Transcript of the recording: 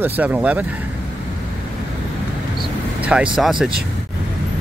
The 7-Eleven. Thai sausage.